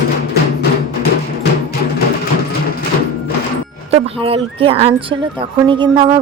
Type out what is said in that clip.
তো ভাঁড়ালকে আনছিল তখনই কিন্তু আমার